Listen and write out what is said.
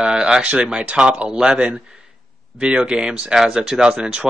Actually, my top 11 video games as of 2012.